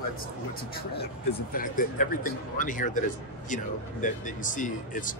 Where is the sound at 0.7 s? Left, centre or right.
Left.